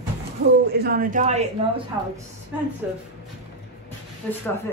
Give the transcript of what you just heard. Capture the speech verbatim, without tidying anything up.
Who is on a diet knows how expensive this stuff is.